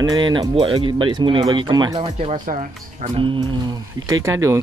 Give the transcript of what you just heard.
Mana ni nak buat lagi balik semula bagi kemas. Macam basah tanah. Ikan-ikan ada.